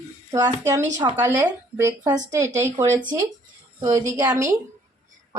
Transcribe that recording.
তো আজকে আমি সকালে ব্রেকফাস্টে এটাই করেছি। তো এদিকে আমি